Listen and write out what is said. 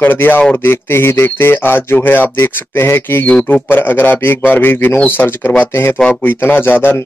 कर दिया। और देखते ही देखते आज जो है आप देख सकते हैं कि यूट्यूब पर अगर आप एक बार भी विनोद सर्च करवाते हैं तो आपको इतना ज्यादा।